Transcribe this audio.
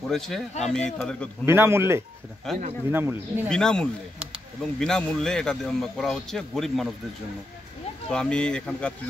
করেছে, আমি তাদেরকে ধন্যবাদ। বিনামূল্যে? হ্যাঁ? বিনামূল্যে। বিনামূল্যে, এবং বিনামূল্যে এটা করা হচ্ছে গরিব মানুষদের জন্য। তো আমি এখানকার।